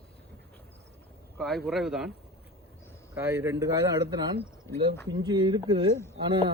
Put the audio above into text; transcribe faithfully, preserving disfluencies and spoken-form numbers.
காய் குறைவு தான். காய் ரெண்டு காய் தான் எடுத்து நான். இந்த பிஞ்சு இருக்குது, ஆனால்.